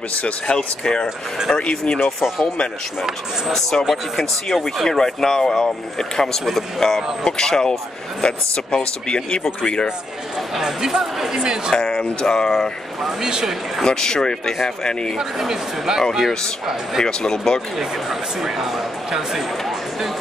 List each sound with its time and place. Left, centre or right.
0.5 s speech: left
3.9 s speech: centre; by 9.8 s left
10.6 s speech: centre
11.7 s speech: centre
13.2 s speech: centre
13.8 s speech: centre
15.1 s speech: centre
16.0 s speech: centre
17.0 s speech: centre